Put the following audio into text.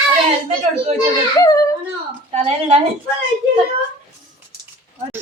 Helmet കൊടുക്കുമോ തലയിലിടാൻ?